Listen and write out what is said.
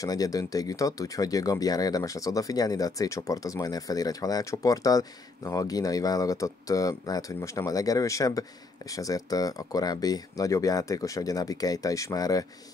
A negyeddöntőig jutott, úgyhogy Gambiára érdemes lesz odafigyelni, de a C csoport az majdnem felér egy halálcsoporttal. Noha a gínai válogatott lehet, hogy most nem a legerősebb, és ezért a korábbi nagyobb játékos, ugye Naby Keita is már